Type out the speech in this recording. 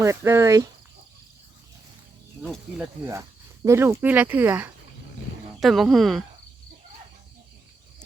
หมดเลย ลูกปีละเถื่อ ได้ลูกปีละเถื่อ ต้นบักหุ่ง